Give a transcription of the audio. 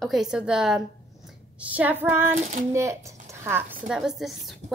Okay, so the chevron knit top. So that was this.